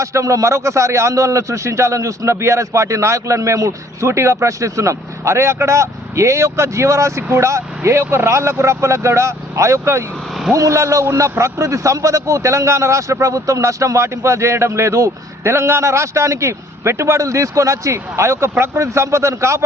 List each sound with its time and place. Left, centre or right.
0.0 s speech: right